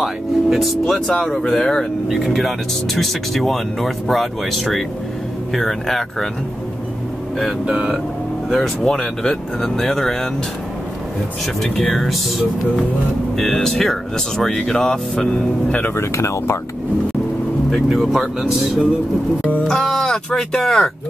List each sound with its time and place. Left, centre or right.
0.0 s speech: centre
7.6 s speech: centre
8.5 s speech: centre
11.6 s speech: centre
16.0 s speech: left
17.8 s speech: centre
19.7 s a sound: centre